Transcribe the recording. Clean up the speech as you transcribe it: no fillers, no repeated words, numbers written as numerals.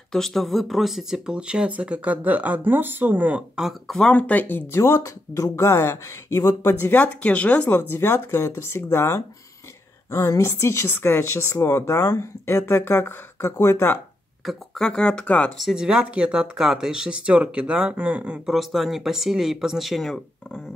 То, что вы просите, получается, как одну сумму, а к вам-то идет другая. И вот по девятке жезлов, девятка — это всегда мистическое число, да, это как какой-то, как откат. Все девятки — это откаты, и шестерки, да, ну, просто они по силе и по значению.